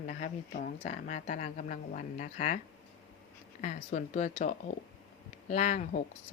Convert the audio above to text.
นะคะพี่น้องจะมาตารางกำลังวันนะคะ ส่วนตัวเจาะ ล่าง 6